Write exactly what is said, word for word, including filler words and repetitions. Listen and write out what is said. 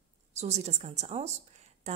So sieht das Ganze aus.